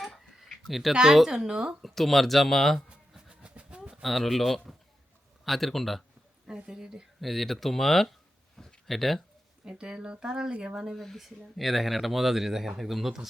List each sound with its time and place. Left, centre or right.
0.0 s a sound: centre
0.9 s speech: centre
1.8 s speech: centre
3.2 s train: centre
4.0 s speech: centre
6.7 s speech: centre
7.3 s speech: centre
8.5 s a sound: centre
9.6 s speech: centre
10.5 s speech: right
10.9 s speech: centre